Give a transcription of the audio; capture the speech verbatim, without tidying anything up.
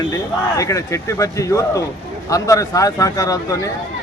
అండి. ఇక్కడ శెట్టిబలిజ యూత్ అందరి సహాయ సహకారాలతోని.